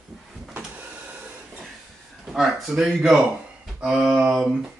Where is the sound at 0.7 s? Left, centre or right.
Right.